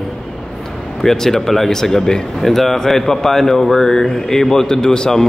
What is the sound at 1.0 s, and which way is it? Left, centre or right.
Speech, centre.